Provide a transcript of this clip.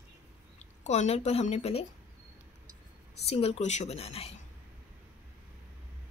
Corner पर हमने पहले सिंगल क्रोशिया बनाना है।